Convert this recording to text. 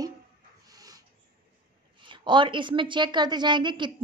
और इसमें चेक करते जाएंगे।